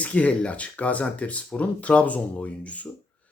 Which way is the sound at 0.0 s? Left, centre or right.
Left.